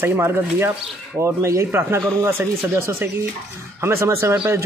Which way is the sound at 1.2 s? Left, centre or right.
Right.